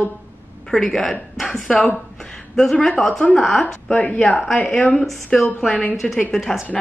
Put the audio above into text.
Pretty good. So those are my thoughts on that. But yeah, I am still planning to take the test and